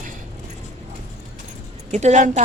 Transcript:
Dito lang tayo.